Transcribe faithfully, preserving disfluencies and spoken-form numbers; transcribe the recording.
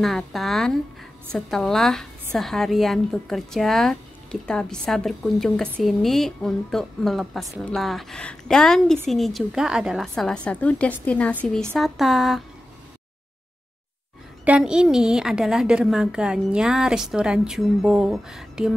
Kepenatan setelah seharian bekerja, kita bisa berkunjung ke sini untuk melepas lelah. Dan di sini juga adalah salah satu destinasi wisata. Dan ini adalah dermaganya restoran Jumbo, di